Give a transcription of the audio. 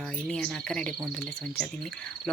ಇನಿ ಯಾನ್ ಅಕ್ಕನಡೆ ಪೋವೊಂದುಲ್ಲೆ. ಸೊ ಅಂಚಾದ್ ಇನಿ.